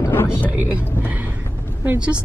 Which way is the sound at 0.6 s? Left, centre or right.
Right.